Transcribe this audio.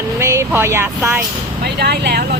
ไม่พอยาไส้ ไม่ได้แล้วเรา